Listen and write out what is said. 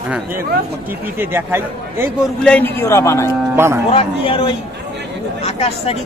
যে টিভিতে দেখাই, এই গরুগুলাই নাকি ওরা বানায়। বানায়। ওরা কি আর ওই আকাশ থেকে?